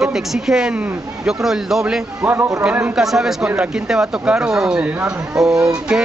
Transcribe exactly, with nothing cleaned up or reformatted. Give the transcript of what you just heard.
Te exigen, yo creo, el doble, porque nunca sabes contra quién te va a tocar o, o qué.